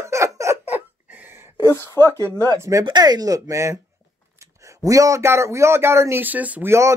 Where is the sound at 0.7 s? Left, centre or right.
Right.